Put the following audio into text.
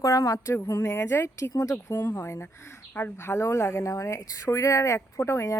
করা মাত্র ঘুম ভেঙে যায়, ঠিক মতো ঘুম হয় না, আর ভালোও লাগে না, মানে শরীরে আর এক ফোঁটাও এনার্জি।